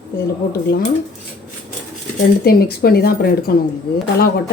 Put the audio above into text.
இதில் போட்டுக்கலாம். ரெண்டுத்தையும் மிக்ஸ் பண்ணி தான் அப்புறம் எடுக்கணும் உங்களுக்கு. பலாக்கொட்டை.